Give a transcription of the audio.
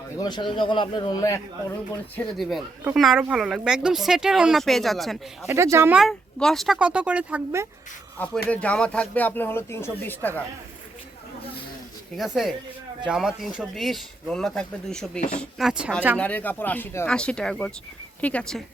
এগুলোর সাথে যখন আপনি রন্না এক পরন করে ছেড়ে দিবেন, তখন আরো ভালো লাগবে। একদম সেটের ওড়না পেয়ে যাচ্ছেন। এটা জামার গজটা কত করে থাকবে? আপু, এটা জামা থাকবে আপনার হলো 320 টাকা, ঠিক আছে? জামা 320, রন্না থাকবে 220। আচ্ছা, আর ইনারের কাপড় 80 টাকা। 80 টাকা গজ, ঠিক আছে।